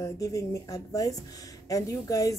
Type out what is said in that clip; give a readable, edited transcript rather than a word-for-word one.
giving me advice, and you guys.